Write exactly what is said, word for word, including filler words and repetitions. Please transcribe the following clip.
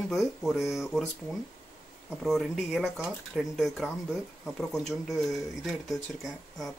ஒரு ஒரு ஸ்பூன், அப்புறம் ரெண்டு ஏலக்காய், ரெண்டு கிராம்பு, அப்புறம் கொஞ்சோண்டு இது எடுத்து வச்சுருக்கேன்.